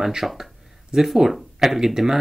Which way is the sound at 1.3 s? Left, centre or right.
Centre.